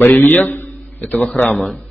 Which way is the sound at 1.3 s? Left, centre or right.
Left.